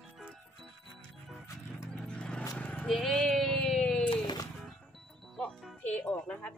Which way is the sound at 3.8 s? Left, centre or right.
Centre.